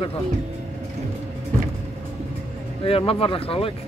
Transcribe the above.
Ey, ma varna xalik.